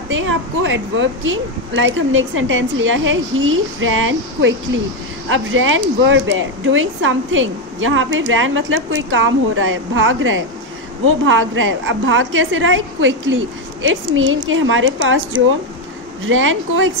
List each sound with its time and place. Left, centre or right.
0.1 s speech: right
16.3 s speech: right